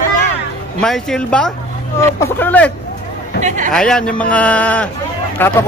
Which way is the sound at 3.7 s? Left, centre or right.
Centre.